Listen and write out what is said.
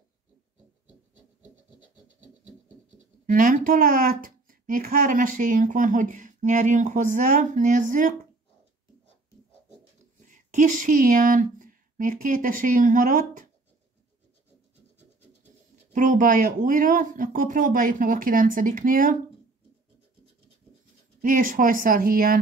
Nem talált. Még három esélyünk van, hogy nyerjünk hozzá. Nézzük. Kis híján. Még két esélyünk maradt. Próbálja újra, akkor próbáljuk meg a kilencediknél. És hajszál híján.